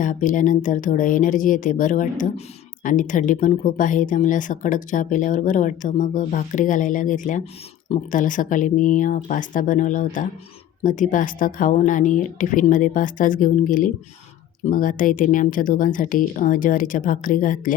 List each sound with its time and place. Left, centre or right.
0.0 s speech: left